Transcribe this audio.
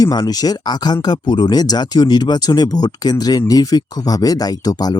মানুষের আকাঙ্ক্ষা পূরণে জাতীয় নির্বাচনে ভোট কেন্দ্রে নিরপেক্ষভাবে দায়িত্ব পালন।